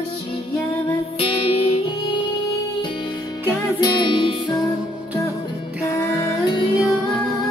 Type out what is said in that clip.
幸せに風にそっと歌うよ。